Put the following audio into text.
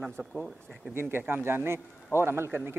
हम सबको दीन के अहकाम जानने और अमल करने की।